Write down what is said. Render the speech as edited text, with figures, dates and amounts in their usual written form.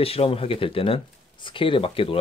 실험을 하게 될 때는 스케일에 맞게 놀아.